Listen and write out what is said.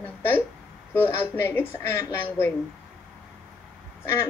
ហ្នឹងទៅធ្វើឲ្យភ្នែកនេះស្អាតឡើងវិញស្អាត។